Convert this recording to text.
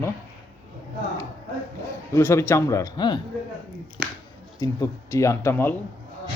এগুলো সবই চামড়ার। হ্যাঁ, তিন পট্টি আন্টামাল।